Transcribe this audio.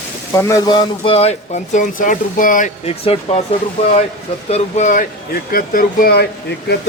50 52 रुपये, 55 60 रुपये, 61 65 रुपये, 70 रुपये, 71 रुपये, 71.